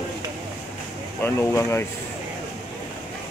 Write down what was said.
Penuh orang guys.